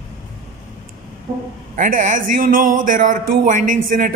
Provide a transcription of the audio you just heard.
And as you know, there are two windings in a